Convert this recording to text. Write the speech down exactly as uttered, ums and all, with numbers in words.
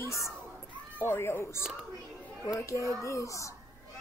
These Oreos. Look at this.